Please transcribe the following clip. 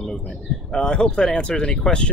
movement. I hope that answers any questions.